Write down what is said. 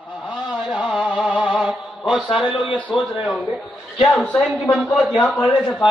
बहुत सारे लोग ये सोच रहे होंगे क्या हुसैन की मनकबत यहाँ पढ़ने से।